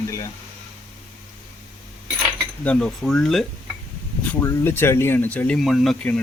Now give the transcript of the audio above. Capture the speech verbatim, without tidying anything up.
കണ്ടില്ലേ? ഇതുണ്ടോ, full full ചളിയാണ്, ചളി മണ്ണൊക്കെയാണ്.